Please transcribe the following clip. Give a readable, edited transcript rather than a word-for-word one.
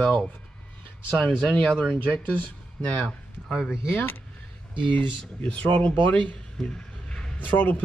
Valve. Same as any other injectors. Now over here is your throttle body, your throttle.